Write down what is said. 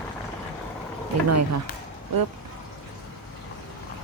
อีกหน่อยค่ะปึ๊บ